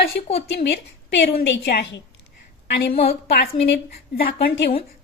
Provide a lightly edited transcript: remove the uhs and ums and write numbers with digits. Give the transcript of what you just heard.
अशी कोथिंबीर पेरून द्यायची आहे आणि मग 5 मिनिट झाकण ठेवून.